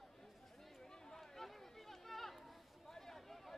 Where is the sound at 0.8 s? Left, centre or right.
Left.